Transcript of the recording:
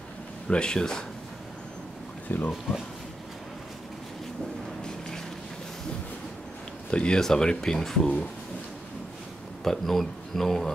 Rashes. See lower part. The ears are very painful, but no.